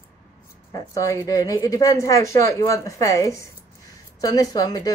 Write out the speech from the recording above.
That's all you're doing. It depends how short you want the face. So on this one we're